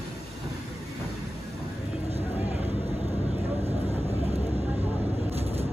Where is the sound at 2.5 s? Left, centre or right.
Centre.